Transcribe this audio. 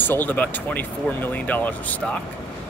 Sold about $24 million of stock.